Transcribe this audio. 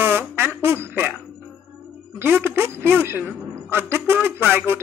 An oosphere. Due to this fusion, a diploid zygote